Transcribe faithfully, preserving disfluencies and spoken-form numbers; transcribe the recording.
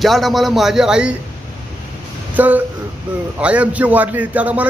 ज्या टायमाला माझी आईचं आई आमची वारली त्या टायमाला.